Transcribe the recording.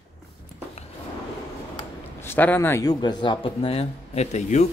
Сторона юго-западная, это юг.